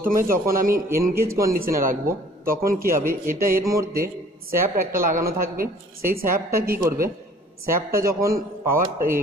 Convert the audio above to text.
প্রথমে যখন আমি এনগেজ কন্ডিশনে রাখবো তখন কী হবে, এটা এর মধ্যে শ্যাফট একটা লাগানো থাকবে। সেই শ্যাফটটা কী করবে, শ্যাফটটা যখন পাওয়ার